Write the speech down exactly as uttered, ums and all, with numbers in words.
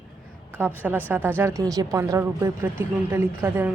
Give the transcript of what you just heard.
कापसाला सात हजार तीनशे पंधरा रुपये प्रति क्विंटल इतका दर.